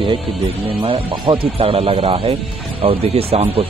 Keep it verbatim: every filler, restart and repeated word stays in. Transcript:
है कि देखने में बहुत ही तगड़ा लग रहा है। और देखिए शाम को।